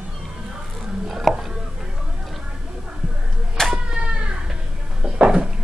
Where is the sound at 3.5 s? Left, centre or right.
Centre.